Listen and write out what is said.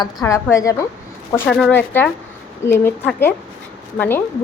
খারাপ হয়ে যাবে। কষানোরও একটা লিমিট থাকে, মানে।